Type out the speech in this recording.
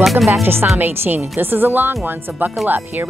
Welcome back to Psalm 18. This is a long one, so buckle up. Here